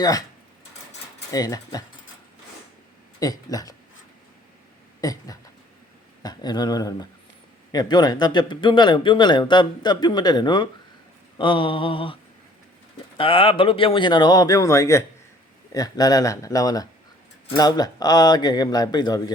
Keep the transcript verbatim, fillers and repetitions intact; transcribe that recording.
အေးလာလာအေးလာအေးလာလာအေးနော်နော်နော်ကဲပြောလိုက်တာပြောပြောပြလိုက်ပြောပြလိုက်တာတာပြောမတက်တယ်နော်အော်အာဘလို့ပြန်ဝင်ချင်တာတော့ပြန်ဝင်သွားပြီကဲလာလာလာလာလာလာလာဘူးလားအာကဲကဲမလာပိတ်သွားပြီကဲ။